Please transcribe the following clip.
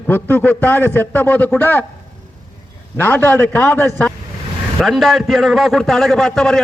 கொத்து கொத்தாக செத்த போது கூட நாடாடு காத 2700 ரூபாய் கொடுத்து அழகு பார்த்தவர்.